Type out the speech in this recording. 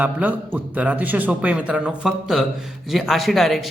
आपलं उत्तर. अतिशय सोपं आहे मित्रांनो, फक्त जे अशी डायरेक्शन.